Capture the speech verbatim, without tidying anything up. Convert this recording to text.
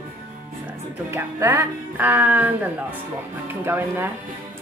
So there's a little gap there, and the last one that can go in there.